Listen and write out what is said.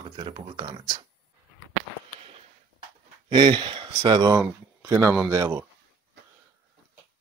Republikanaca. I sad u ovom finalnom delu.